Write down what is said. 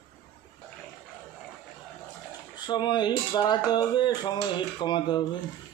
সময় হিট বাড়াতে হবে, সময় হিট কমাতে হবে।